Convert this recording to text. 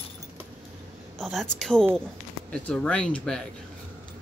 Oh, that's cool. It's a range bag.